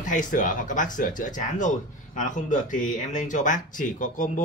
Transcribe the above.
Thay sửa hoặc các bác sửa chữa chán rồi mà nó không được thì em lên cho bác chỉ có combo.